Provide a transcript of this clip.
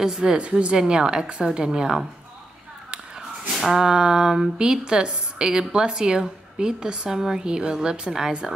Is this? Who's Danielle? XO Danielle. Beat the, bless you. Beat the summer heat with lips and eyes that